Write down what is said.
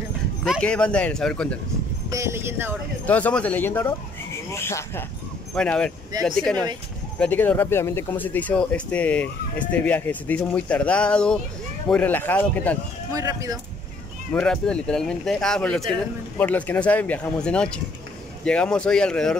¿De qué banda eres? A ver, cuéntanos. De Leyenda Oro. ¿Todos somos de Leyenda Oro? Bueno, a ver, platícanos rápidamente cómo se te hizo este viaje. ¿Se te hizo muy tardado, muy relajado? ¿Qué tal? Muy rápido. Muy rápido, literalmente. Ah, por los que no saben, viajamos de noche. Llegamos hoy alrededor